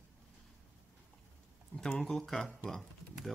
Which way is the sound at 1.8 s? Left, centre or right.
Centre.